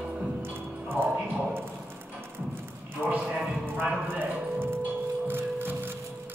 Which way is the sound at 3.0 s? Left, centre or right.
Centre.